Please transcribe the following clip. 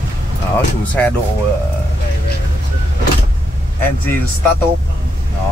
Đó, chủ xe độ engine start up. Đó.